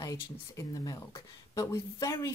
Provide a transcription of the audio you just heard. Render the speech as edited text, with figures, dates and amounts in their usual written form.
agents in the milk, but with very